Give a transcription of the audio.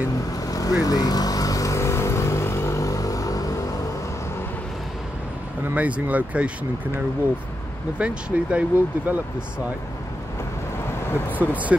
In really an amazing location in Canary Wharf, and eventually they will develop this site. The sort of